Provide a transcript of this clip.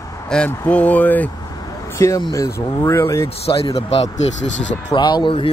And boy, Kim is really excited about this. This is a Prowler here.